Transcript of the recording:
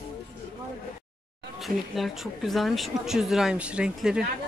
Tunikler çok güzelmiş. 300 liraymış renkleri.